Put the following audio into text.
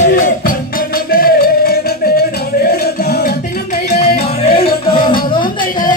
தன்னே நன்னே நானே நன்னா. ரத்தினம் தைதை. நானே நன்னா. அதோம் தைதை.